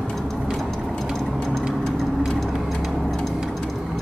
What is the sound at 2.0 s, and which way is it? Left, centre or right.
Vehicle, centre.